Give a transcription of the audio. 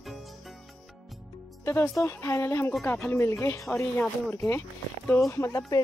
तो दोस्तों फाइनली हमको काफल मिल गए और ये यहाँ पे हो गए हैं। तो मतलब पेड़।